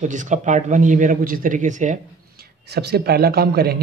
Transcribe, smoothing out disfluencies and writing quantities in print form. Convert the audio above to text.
तो जिसका पार्ट 1 ये मेरा कुछ इस तरीके से है। सबसे पहला काम करेंगे।